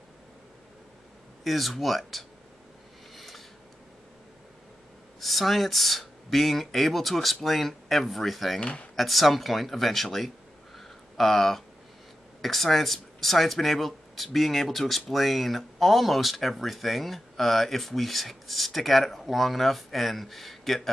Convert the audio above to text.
Is what? Science being able to explain everything at some point, eventually. Science being able to explain almost everything if we stick at it long enough and get